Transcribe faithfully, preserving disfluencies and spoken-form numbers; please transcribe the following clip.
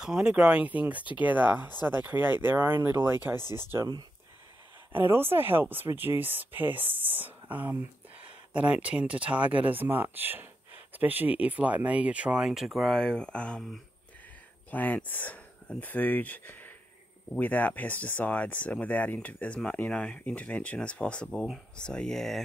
Kind of growing things together so they create their own little ecosystem. And it also helps reduce pests. Um, they don't tend to target as much, especially if, like me, you're trying to grow um, plants and food without pesticides and without inter- as much, you know, intervention as possible. So yeah.